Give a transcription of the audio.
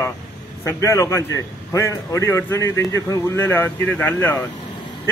सगळ्या लोकांचे खंय अडी अडचणी तेंचे खंय उरलेले आहात, कितें जाल्ले आहात.